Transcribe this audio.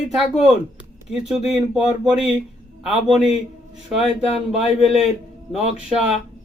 থাকুন, কিছুদিন পরপরই আপনি শয়তান বাইবেলের নকশা।